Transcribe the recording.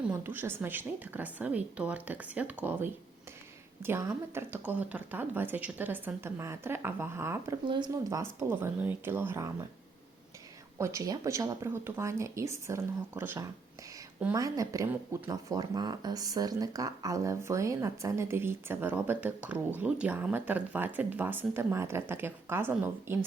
Дуже смачний та красивий тортик, святковий. Діаметр такого торта 24 см, а вага приблизно 2,5 кг. Отже, я почала приготування із сирного коржа. У мене прямокутна форма сирника, але ви на це не дивіться, ви робите круглу, діаметр 22 см, так як вказано в